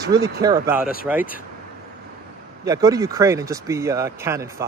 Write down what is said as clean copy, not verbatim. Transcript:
Really care about us, right? Yeah, go to Ukraine and just be cannon fodder.